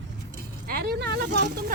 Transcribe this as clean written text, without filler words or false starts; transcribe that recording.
আরে না আলা বাউ তোমরা।